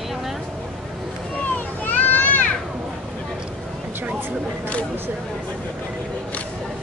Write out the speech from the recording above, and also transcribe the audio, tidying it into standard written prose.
I'm trying to look like.